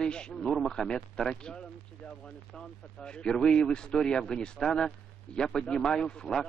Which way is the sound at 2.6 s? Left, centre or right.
Centre.